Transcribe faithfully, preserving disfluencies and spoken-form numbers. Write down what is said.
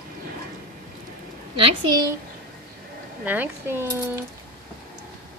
Maxie. Maxie.